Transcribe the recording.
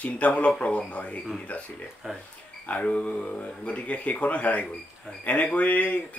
চিন্তামূলক প্ৰবন্ধ সেইখিনিত আছিলে আৰু গতিকে সেইখনো হেৰাই গ'ল। এনেকৈয়ে।